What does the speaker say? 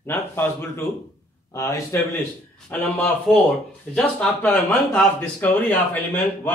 Not possible to establish. And number 4, just after a month of discovery of element.